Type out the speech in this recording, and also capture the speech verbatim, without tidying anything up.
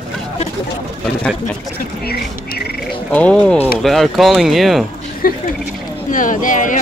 Oh, they are calling you. No, they are.